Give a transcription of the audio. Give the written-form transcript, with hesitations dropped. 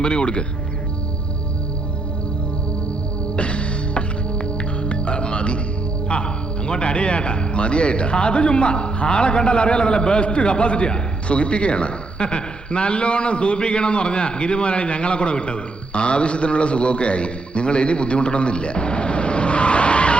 Company കൊടുക്ക്. മതി. ആ, അങ്ങോട്ട് അടിയേട്ടാ. മതിയായിട്ടാ. അത് ചുമ്മാ, ആളെ കണ്ടാൽ അറിയാലോ, നല്ല ബെസ്റ്റ് കപ്പാസിറ്റിയാ. സുഖിപ്പിക്കുകയാണ്. നല്ലോണം സൂപ്പിക്കണം എന്ന് പറഞ്ഞാ ഗിരിമോനായി ഞങ്ങളെ കൂടെ വിട്ടത്. ആവശ്യത്തിനുള്ള സുഖമൊക്കെ ആയി. നിങ്ങൾ ഇനി ബുദ്ധിമുട്ടണമെന്നില്ല.